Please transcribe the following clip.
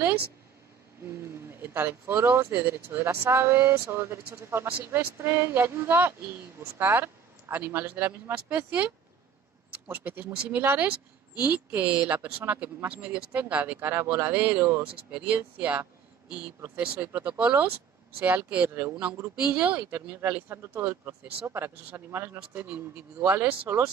Entrar en foros de derecho de las aves o derechos de fauna silvestre y ayuda y buscar animales de la misma especie o especies muy similares y que la persona que más medios tenga de cara a voladeros, experiencia y proceso y protocolos sea el que reúna un grupillo y termine realizando todo el proceso para que esos animales no estén individuales, solos.